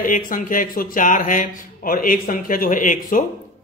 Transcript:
एक संख्या 104 है और एक संख्या जो है 100।